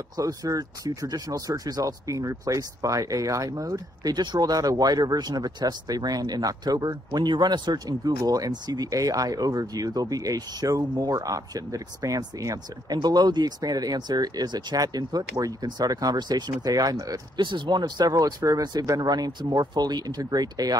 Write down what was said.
Closer to traditional search results being replaced by AI mode. They just rolled out a wider version of a test they ran in October. When you run a search in Google and see the AI overview, there'll be a show more option that expands the answer. And below the expanded answer is a chat input where you can start a conversation with AI mode. This is one of several experiments they've been running to more fully integrate AI.